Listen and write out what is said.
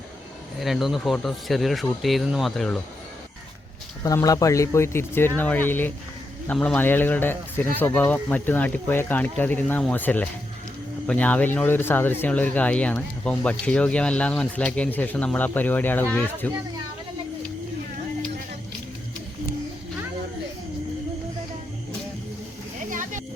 2-3 photos ചെറിയൊരു shoot ചെയ്തെന്ന് മാത്രമേ ഉള്ളൂ. അപ്പോൾ നമ്മൾ ആ പള്ളിയിൽ പോയി തിരിച്ചു വരുന്ന വഴിയിൽ നമ്മൾ മലയാളികളുടെ സ്ഥിരം സ്വഭാവം മറ്റു നാട്ടിൽ പോയാൽ കാണിക്കാതിരുന്നാൽ മോശമല്ലേ. അപ്പോൾ ഞാവലിനോട് ഒരു സാദൃശ്യമുള്ളൊരു കായാണ്. അപ്പം ഭക്ഷ്യയോഗ്യമല്ല എന്ന് മനസ്സിലാക്കിയതിന് ശേഷം നമ്മൾ ആ പരിപാടി അവിടെ ഉപേക്ഷിച്ചു.